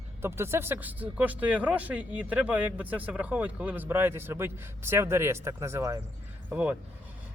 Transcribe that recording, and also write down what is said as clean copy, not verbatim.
Тобто це все коштує грошей, і треба якби це все враховувати, коли ви збираєтесь робити псевдорез, так називаємо. Вот.